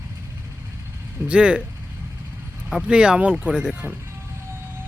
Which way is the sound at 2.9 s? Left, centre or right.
Centre.